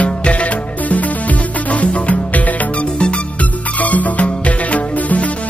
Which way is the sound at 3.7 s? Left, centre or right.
Left.